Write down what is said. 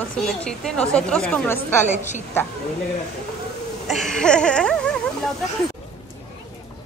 Con su lechita y nosotros con nuestra lechita.